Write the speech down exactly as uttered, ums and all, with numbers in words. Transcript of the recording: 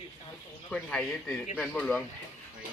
เพื่อนไทยติแม่นบ่หลวง